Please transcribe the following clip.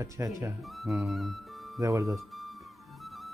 अच्छा, ज़बरदस्त।